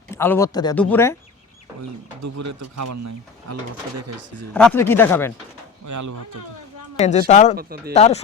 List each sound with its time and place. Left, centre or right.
0.1 s speech: centre
2.2 s speech: right
4.5 s speech: centre
5.8 s speech: right
7.0 s speech: left
7.5 s speech: right
7.9 s speech: centre